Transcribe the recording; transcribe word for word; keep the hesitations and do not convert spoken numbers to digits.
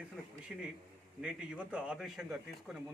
చేసిన కృషిని నేటి యువత ఆదర్శంగా తీసుకుని.